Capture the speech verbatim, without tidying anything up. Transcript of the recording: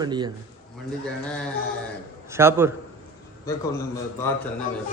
मंडी जाना? मंडी जाना है। शाहपुर। देखो, बाहर चलना है।